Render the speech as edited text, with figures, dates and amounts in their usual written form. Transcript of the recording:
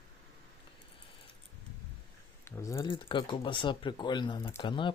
Взагалі така ковбаса прикольна на канапку.